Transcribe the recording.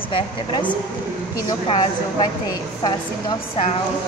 Vértebras, que no caso vai ter face dorsal.